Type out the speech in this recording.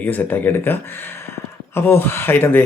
സെറ്റാക്കി എടുക്കുക. അപ്പോൾ ഐറ്റം.